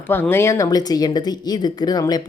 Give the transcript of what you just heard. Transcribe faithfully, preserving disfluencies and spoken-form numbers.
അപ്പോൾ അങ്ങനെയാണ് നമ്മൾ ചെയ്യേണ്ടത്. ഈ ദിക്ർ നമ്മൾ.